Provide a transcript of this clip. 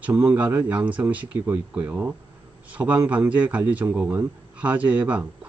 전문가를 양성시키고 있고요. 소방방재관리 전공은 화재 예방,